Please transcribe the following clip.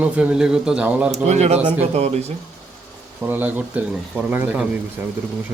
ফ্যামিলিগত ঝামেলার কারণে তো আজকে কত হইছে? পড়ালেখা করতে নেই। পড়ালেখা তো আমি করছি, আমি তোর কোনো।